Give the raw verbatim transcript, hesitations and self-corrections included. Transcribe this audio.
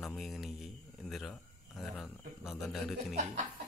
Nami ngene iki, Indra, nonton dangdut ini iki.